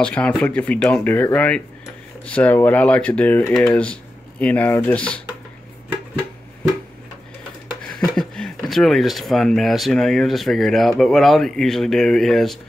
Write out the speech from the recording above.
Conflict if you don't do it right. So what I like to do is, you know, just it's really just a fun mess, you know, you'll just figure it out. But what I'll usually do is